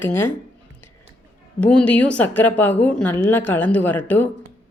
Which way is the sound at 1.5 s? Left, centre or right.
Centre.